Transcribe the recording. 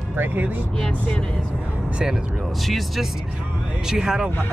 Right, Haley? Yeah, Santa is real. Santa's real. She had a